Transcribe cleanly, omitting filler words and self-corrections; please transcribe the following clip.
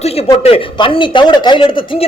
தூக்கி போட்டு பண்ணி தவிட கையில எடுத்து திங்க.